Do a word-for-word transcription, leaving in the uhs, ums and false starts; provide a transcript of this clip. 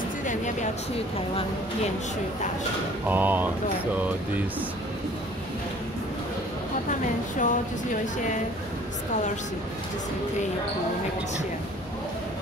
Student 要不要去台湾念书大学？ Oh, 对。 So this. 他他们说就是有一些 scholarship，就是可以补那个钱。